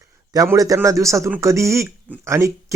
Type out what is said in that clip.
त्यामुळे त्यांना दिवसातून कधीही आणि.